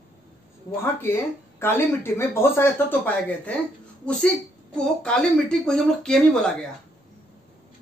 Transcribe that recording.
वहाँ के काली मिट्टी में बहुत सारे तत्व पाए गए थे, उसी को काली मिट्टी को ही हम लोग केमी बोला गया।